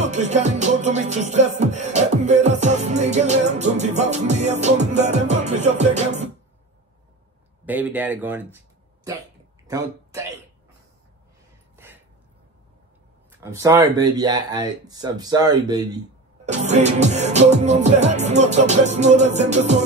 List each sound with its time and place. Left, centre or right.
0.0 s music: right
7.6 s speech: centre
9.7 s speech: centre
11.7 s a sound: centre
13.4 s speech: centre
16.4 s music: right